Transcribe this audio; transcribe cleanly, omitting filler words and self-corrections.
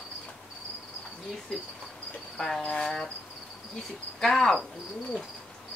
28 29โอ้โห